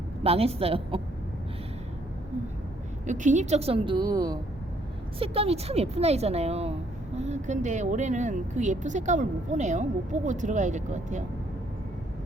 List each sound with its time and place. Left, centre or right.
0.2 s speech: right
3.1 s speech: right